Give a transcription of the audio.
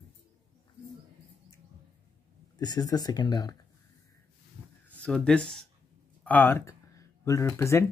This is the second arc. So this arc will represent